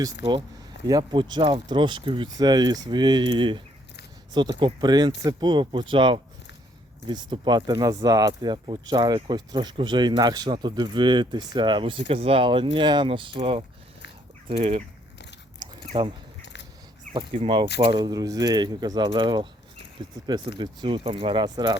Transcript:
Я почав трошки від цієї своєї свого такого принципу, почав відступати назад, я почав якось трошки вже інакше на то дивитися. Бо всі казали: "Ні, ну що ти там", таки мав пару друзів, які казали: "О, підцепи собі цю там на раз-раз".